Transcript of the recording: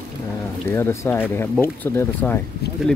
The other side, they have boats on the other side. Really.